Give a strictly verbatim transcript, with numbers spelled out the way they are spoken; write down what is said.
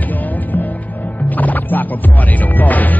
Rock from party to party.